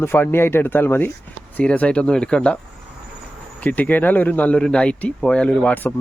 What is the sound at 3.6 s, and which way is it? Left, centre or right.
Speech, left.